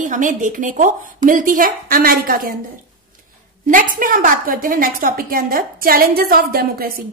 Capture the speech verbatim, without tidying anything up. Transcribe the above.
हमें देखने को मिलती है अमेरिका के अंदर। नेक्स्ट में हम बात करते हैं नेक्स्ट टॉपिक के अंदर challenges of democracy.